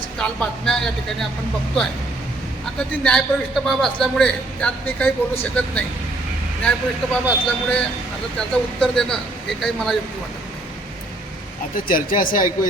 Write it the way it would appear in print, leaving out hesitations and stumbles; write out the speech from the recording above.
काल बातम्या या ठिकाणी आपण बघतोय. आता ती न्यायप्रविष्ट बाब असल्यामुळे त्यात मी काही बोलू शकत नाही. न्यायप्रविष्ट बाब असल्यामुळे आता त्याचं उत्तर देणं हे काही मला योग्य वाटत नाही. आता चर्चा असे ऐकू.